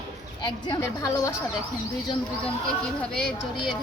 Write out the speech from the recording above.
একজনের ভালোবাসা দেখেন, দুইজন দুজনকে কিভাবে জড়িয়ে।